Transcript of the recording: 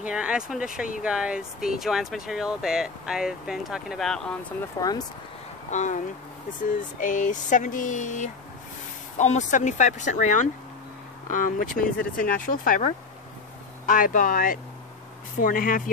Here, I just wanted to show you guys the Joann's material that I've been talking about on some of the forums. This is a 70, almost 75% rayon, which means that it's a natural fiber. I bought 4.5